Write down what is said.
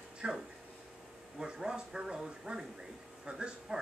Choate was Ross Perot's running mate for this part.